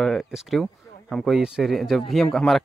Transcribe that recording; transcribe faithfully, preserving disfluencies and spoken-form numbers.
Screw. हमको इस जब भी हम हमारा।